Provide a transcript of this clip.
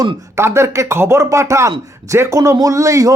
তাদেরকে খবর পাঠান, যে কোনো মূল্যেই হোক।